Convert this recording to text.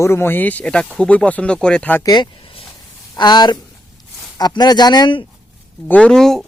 গরু মহিষ এটা খুবই পছন্দ করে থাকে। আর আপনারা জানেন গরু।